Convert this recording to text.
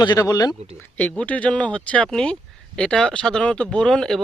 যেটা বললেন, এই গুটির জন্য হচ্ছে আপনি এটা সাধারণত বোরন এবং